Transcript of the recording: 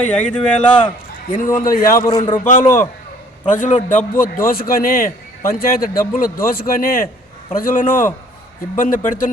5,852 రూపాయలు ప్రజలు డబ్బు దోసుకొని, పంచాయతీ డబ్బులు దోసుకొని ప్రజలను ఇబ్బంది పెడుతున్నారు.